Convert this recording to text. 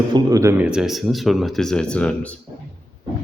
Pul ödəməyəcəksiniz, hörmətli izləyicilərimiz.